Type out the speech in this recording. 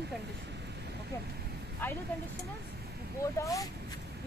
Condition. Okay. Idle condition is you go down, you